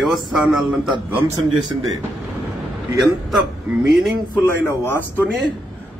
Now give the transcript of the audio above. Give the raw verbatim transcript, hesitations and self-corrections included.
దేవస్థానాలనంతా ధ్వంసం చేసింది. ఎంత మీనింగ్ఫుల్ అయిన వాస్తుని.